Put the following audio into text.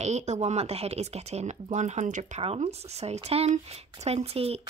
The 1 month ahead is getting £100. So 10, 20,